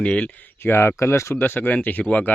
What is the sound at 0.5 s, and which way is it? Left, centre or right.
Speech, left.